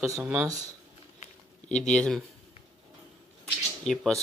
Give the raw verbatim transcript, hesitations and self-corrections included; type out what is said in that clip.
Pesos más y diez y pasó.